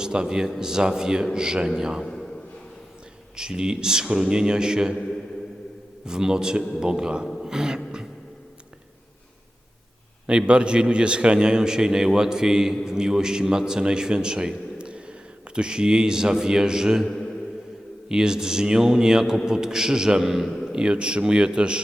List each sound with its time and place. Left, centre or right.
0.0 s a man's voice: centre
2.1 s a sound: centre
3.3 s a man's voice: centre
6.1 s a man's voice: centre
7.4 s beatboxing: centre
10.2 s a man's voice: right
17.1 s mantra: centre
18.1 s a man's voice: centre
20.5 s a sound: centre
20.7 s a man's voice: centre